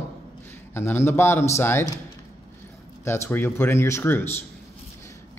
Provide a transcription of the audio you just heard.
And then on the bottom side, that's where you'll put in your screws.